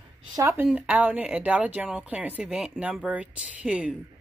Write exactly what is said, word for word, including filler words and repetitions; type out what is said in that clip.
Shopping outing at Dollar General clearance event number two.